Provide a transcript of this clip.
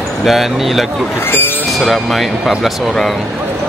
Dan ni lah group kita seramai 14 orang.